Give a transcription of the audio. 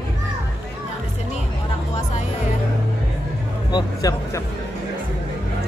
Yang di sini orang tua saya ya. Oh, siap, siap.